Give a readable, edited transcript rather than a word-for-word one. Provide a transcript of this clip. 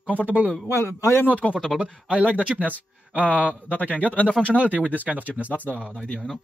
Comfortable? Well, I am not comfortable, but I like the cheapness that I can get and the functionality with this kind of cheapness. That's the idea, you know.